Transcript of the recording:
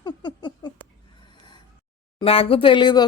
నాకు తెలీదు.